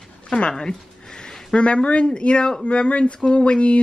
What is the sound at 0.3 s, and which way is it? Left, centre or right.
Speech, left.